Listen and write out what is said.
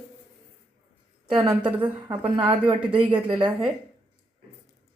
त्यानंतर आपण अर्धी वाटी दही घेतलेले आहे.